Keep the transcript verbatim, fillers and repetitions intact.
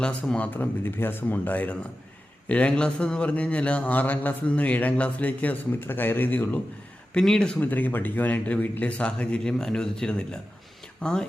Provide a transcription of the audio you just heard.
Class മാത്രം വിദ്യാഭ്യാസമുണ്ടായിരുന്നു. ഏഴാം class എന്ന് പറഞ്ഞു കഴിഞ്ഞാൽ ആറാം ക്ലാസ്സിൽ നിന്ന് ഏഴാം ക്ലാസ്സിലേക്ക് സുമിത്ര കയറിയതേ ഉള്ളൂ. പിന്നീട് സുമിത്രയ്ക്ക് പഠിക്കുവാനായിട്ട് വീട്ടിലെ സാഹചര്യം അനുവദിച്ചിരുന്നില്ല. ആ.